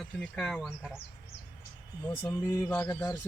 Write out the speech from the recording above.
तुम्ही काय आव्हान करा? मोसंबी बागायतदार.